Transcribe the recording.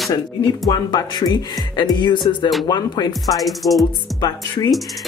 You need one battery, and it uses the 1.5 volts battery.